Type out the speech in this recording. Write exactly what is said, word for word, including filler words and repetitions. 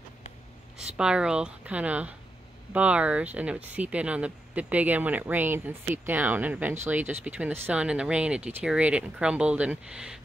spiral kind of bars, and it would seep in on the, the big end when it rains and seep down, and eventually just between the sun and the rain it deteriorated and crumbled and